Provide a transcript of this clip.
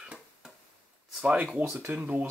Zwei große Tindosen.